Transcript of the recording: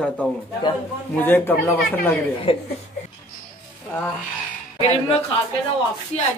चाहता हूँ, मुझे कमला पसंद लग रही है। में खा के ना वापसी आ।